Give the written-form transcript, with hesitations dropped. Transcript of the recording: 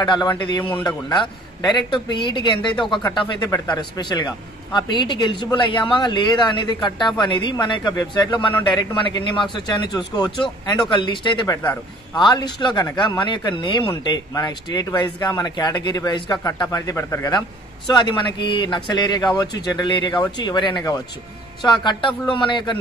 అలాంటిది ఏమి ఉండకుండా డైరెక్ట్ పీఈటీకి ఎంతైతే ఒక కట్ ఆఫ్ అయితే పెడతారు స్పెషల్గా, ఆ పీఈటీకి ఎలిజిబుల్ అయ్యామా లేదా అనేది కట్ ఆఫ్ అనేది మన యొక్క వెబ్సైట్లో మనం డైరెక్ట్ మనకి ఎన్ని మార్క్స్ వచ్చాయని చూసుకోవచ్చు. అండ్ ఒక లిస్ట్ అయితే పెడతారు. ఆ లిస్ట్లో కనుక మన యొక్క నేమ్ ఉంటే మన స్టేట్ వైజ్గా మన కేటగిరీ వైజ్గా కట్ ఆఫ్ అనేది పెడతారు కదా. సో అది మనకి నక్సల్ ఏరియా కావచ్చు, జనరల్ ఏరియా కావచ్చు, ఎవరైనా కావచ్చు. సో ఆ కట్ ఆఫ్లో మన యొక్క